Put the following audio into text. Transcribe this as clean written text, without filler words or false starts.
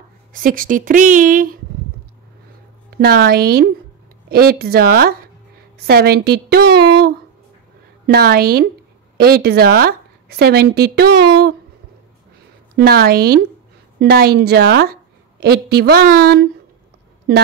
63. 9 8 za 72. 9 8 za 72. 9 9 za 81.